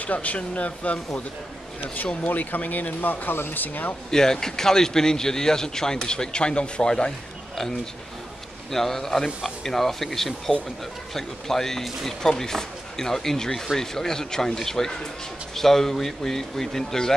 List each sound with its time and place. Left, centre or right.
0.0 s speech: left
2.2 s speech: left
4.1 s speech: centre
8.7 s speech: centre